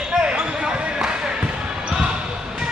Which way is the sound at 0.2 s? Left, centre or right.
Right.